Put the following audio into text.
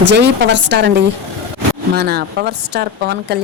జై power star అండి. మన పవర్ స్టార్ పవన్ కళ్యాణ్.